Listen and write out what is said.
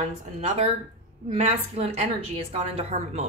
Another masculine energy has gone into hermit mode.